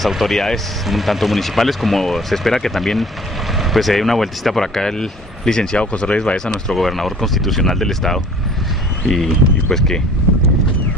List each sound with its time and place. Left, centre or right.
0.2 s speech: centre
5.8 s speech: left
6.7 s speech: centre